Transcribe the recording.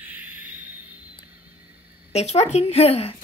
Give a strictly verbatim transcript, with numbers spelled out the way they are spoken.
Thanks for watching.